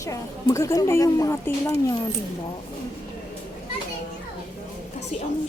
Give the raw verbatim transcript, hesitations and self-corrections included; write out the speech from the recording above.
Magaganda yung mga tela niya, di ba? Kasi ano.